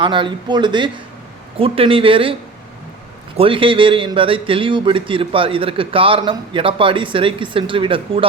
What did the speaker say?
ஆனால் இப்பொழுது கூட்டணி வேறு கொள்கை வேறு என்பதை தெளிவுபடுத்தி இருப்பார். இதற்கு காரணம் எடப்பாடி சிறைக்கு சென்றுவிடக்கூடாது.